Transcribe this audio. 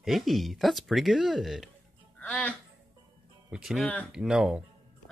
Hey, that's pretty good. Can you? No.